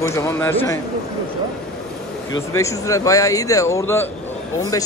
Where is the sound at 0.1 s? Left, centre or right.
Centre.